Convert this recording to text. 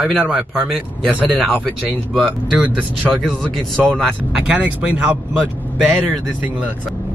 Driving out of my apartment. Yes, I did an outfit change, but dude, this truck is looking so nice. I can't explain how much better this thing looks.